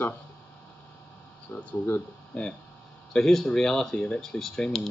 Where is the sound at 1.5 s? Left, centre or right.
Left.